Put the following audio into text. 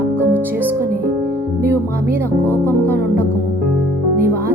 జ్ఞాపకము చేసుకుని నీవు మా మీద కోపముగా నుండకుము. నీవు.